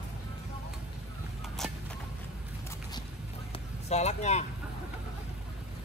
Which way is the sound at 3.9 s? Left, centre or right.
Left.